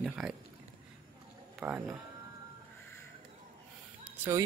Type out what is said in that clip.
Niya kahit paano. So,